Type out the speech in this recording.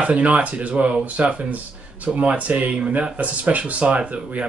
Southend United as well. Southend's sort of my team, and that's a special side that we have.